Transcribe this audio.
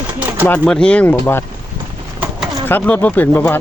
บาดหมดแฮงบ่บาด ขับรถบ่เป็นบ่บาด